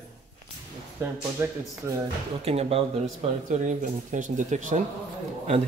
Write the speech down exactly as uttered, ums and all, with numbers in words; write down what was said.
Term project, it's uh, talking about the respiratory ventilation detection and.